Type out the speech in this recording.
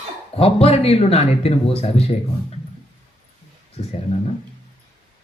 కొబ్బరి నీళ్లు నా నెత్తిన పోసి అభిషేకం అంటున్నాడు. చూసారా నాన్న?